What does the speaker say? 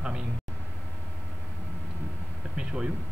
I mean, let me show you.